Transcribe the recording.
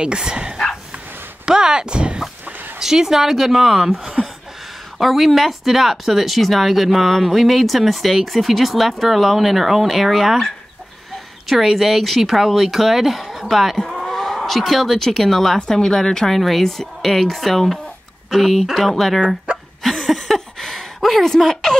Eggs. But she's not a good mom. Or we messed it up so that she's not a good mom. We made some mistakes. If we just left her alone in her own area to raise eggs, she probably could. But she killed a chicken the last time we let her try and raise eggs, so we don't let her. Where is my